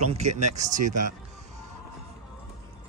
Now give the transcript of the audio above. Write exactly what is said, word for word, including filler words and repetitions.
Plonk it next to that.